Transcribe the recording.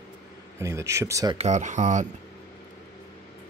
Any of the chipset got hot.